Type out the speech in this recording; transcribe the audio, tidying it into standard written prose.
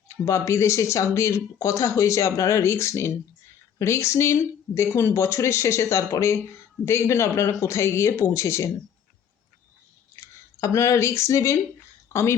বা বিদেশে চাকরির কথা হয়েছে, আপনারা রিস্ক নিন, রিস্ক নিন, দেখুন বছরের শেষে তারপরে দেখবেন আপনারা কোথায় গিয়ে পৌঁছেছেন। আপনারা রিস্ক নেবেন। আমি।